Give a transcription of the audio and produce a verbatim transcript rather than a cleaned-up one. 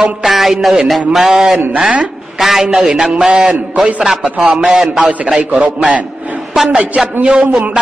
មកាយនៅឯនេះមែនណា កាយនៅឯនឹងមែន អង្គុយស្ដាប់ពធមែន ដោយសេចក្តីគោរពមែន ប៉ុន្តែចិត្តញោមមិន